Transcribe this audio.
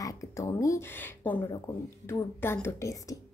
একদমই অন্যরকম, দুর্দান্ত টেস্টি।